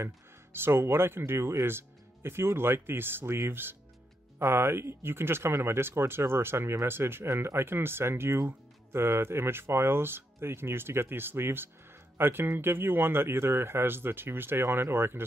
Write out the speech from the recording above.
So what I can do is, if you would like these sleeves, you can just come into my Discord server or send me a message, and I can send you the image files that you can use to get these sleeves. I can give you one that either has the Tuesday on it, or I can just